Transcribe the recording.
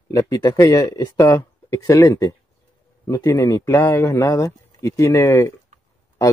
La pitahaya está excelente, no tiene ni plagas, nada, y tiene